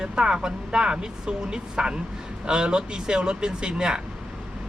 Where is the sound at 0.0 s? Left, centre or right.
Right.